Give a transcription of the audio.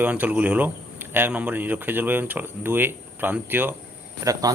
অঞ্চলগুলি হলো 1 নম্বরে নিরক্ষীয় জলবায়ু অঞ্চল, 2 প্রান্তীয়, এটা।